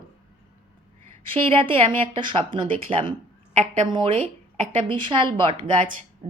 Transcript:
সেই রাতে আমি একটা স্বপ্ন দেখলাম। একটা মোড়ে একটা বিশাল বটগাছ।